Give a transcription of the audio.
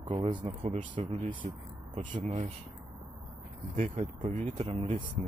Коли знаходишся в лісі, починаєш дихати повітрям лісним.